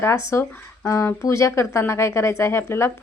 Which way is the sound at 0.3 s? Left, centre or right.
Left.